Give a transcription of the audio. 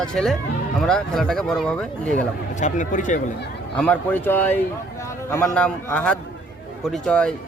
ছেলে আমরা খেলাটাকে বড়োভাবে নিয়ে গেলাম। আচ্ছা, আপনার পরিচয় বলেন। আমার পরিচয়, আমার নাম আহাদ, পরিচয়।